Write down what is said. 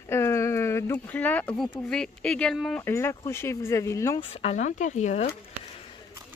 Donc là, vous pouvez également l'accrocher. Vous avez l'anse à l'intérieur.